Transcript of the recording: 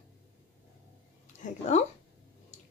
هكذا.